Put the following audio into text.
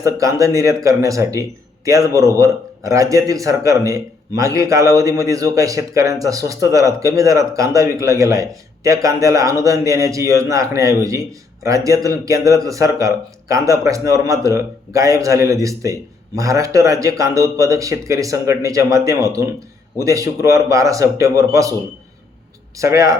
कांदा निर्यात करण्यासाठी, त्याचबरोबर राज्यातील सरकारने मागील कालावधीमध्ये जो काही शेतकऱ्यांचा स्वस्त दरात, कमी दरात कांदा विकला गेला आहे, त्या कांद्याला अनुदान देण्याची योजना आखण्याऐवजी राज्यातील केंद्रातलं सरकार कांदा प्रश्नावर मात्र गायब झालेलं दिसतंय. महाराष्ट्र राज्य कांदा उत्पादक शेतकरी संघटनेच्या माध्यमातून उद्या शुक्रवार 12 सप्टेंबरपासून सगळ्या.